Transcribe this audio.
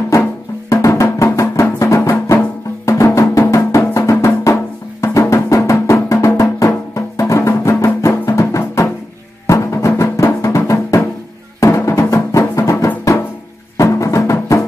(no speech)